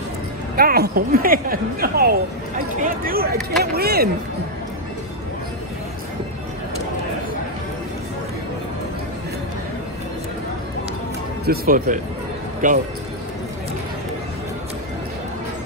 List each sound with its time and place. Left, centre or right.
0.6 s a woman's voice: right
11.4 s a woman's voice: right